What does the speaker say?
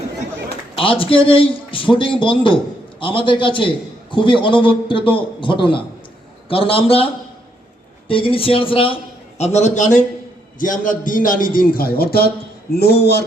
আজকের এই শুটিং বন্ধ আমাদের কাছে খুবই অনভিপ্রেত ঘটনা, কারণ আমরা টেকনিশিয়ানসরা, আপনারা জানেন যে আমরা দিন আনি দিন খাই, অর্থাৎ নো ওয়ার্ক।